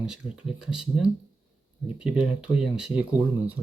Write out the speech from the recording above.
양식을 클릭하시면 여기 PBL 토의 양식이 구글 문서로.